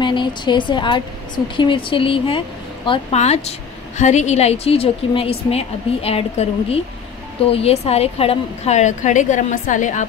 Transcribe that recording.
मैंने 6 से 8 सूखी मिर्ची ली है और 5 हरी इलायची जो कि मैं इसमें अभी ऐड करूँगी। तो ये सारे खड़े गरम मसाले आप।